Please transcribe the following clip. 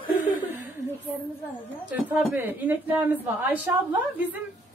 İneklerimiz var hocam. Tabii ineklerimiz var. Ayşe abla bizim.